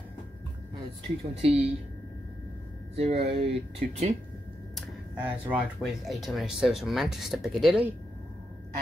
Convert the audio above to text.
It's 220022. It's arrived with a termination service from Manchester Piccadilly.